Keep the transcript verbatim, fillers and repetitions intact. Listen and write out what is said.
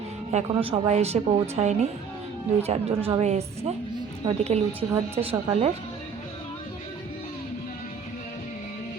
এখনও সবাই এসে পৌঁছায়নি, দুই চারজন সবাই এসছে। ওদিকে লুচি ভাজছে সকালের।